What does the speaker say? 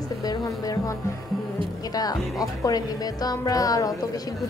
বের হন বের হন, এটা অফ করে দিবে। তো আমরা আর অত বেশি ঘুরে।